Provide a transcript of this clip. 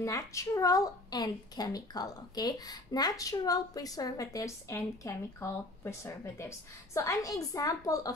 Natural and chemical, okay? Natural preservatives and chemical preservatives. So, an example of